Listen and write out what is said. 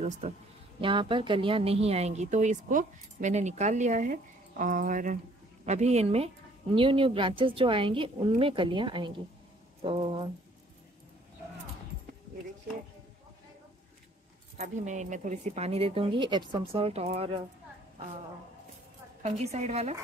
दोस्तों, यहाँ पर कलियाँ नहीं आएंगी, तो इसको मैंने निकाल लिया है और अभी इनमें new new branches जो आएंगी उनमें कलियाँ आएंगी। तो ये देखिए, अभी मैं इनमें थोड़ी सी पानी दे दूंगी, एप्सम सॉल्ट और फंगीसाइड वाला।